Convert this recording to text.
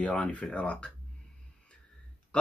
الإيراني في العراق.